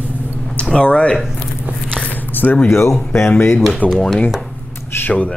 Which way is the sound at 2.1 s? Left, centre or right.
Left.